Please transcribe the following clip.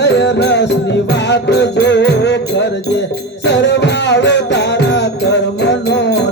રસની વાત જો કરજે, સરવાળો તારા કર્મનો.